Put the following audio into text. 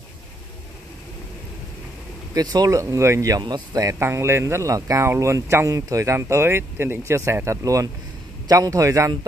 Cái số lượng người nhiễm nó sẽ tăng lên rất là cao luôn trong thời gian tới. Thiên Định chia sẻ thật luôn, trong thời gian.